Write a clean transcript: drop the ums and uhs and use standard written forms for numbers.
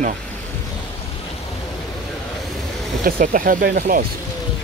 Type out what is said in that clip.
القصة تاعها باينة خلاص.